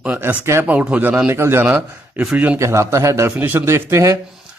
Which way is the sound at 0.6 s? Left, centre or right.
Centre.